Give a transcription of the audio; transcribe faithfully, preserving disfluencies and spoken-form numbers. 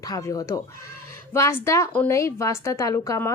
ઉઠાવ્યો હતો. વાંસદા, ઉનઈ, વાંસદા તાલુકામાં.